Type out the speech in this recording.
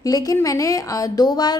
लेकिन मैंने 2 बार।